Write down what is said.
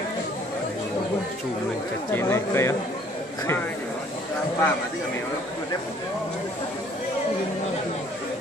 โอ้โห ซูมเลย ชัดเจนเลย ใครอะ ใคร ป้ามาถึงกับแมวแล้ว